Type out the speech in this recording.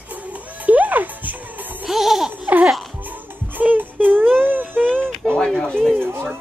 Yeah. I like how she makes that circle.